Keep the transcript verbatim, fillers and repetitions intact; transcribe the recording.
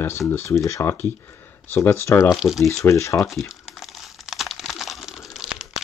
S and the Swedish hockey. So let's start off with the Swedish hockey.